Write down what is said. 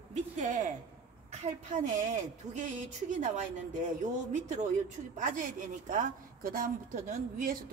밑에 칼판에 두 개의 축이 나와 있는데 요 밑으로 요 축이 빠져야 되니까 그 다음부터는 위에서.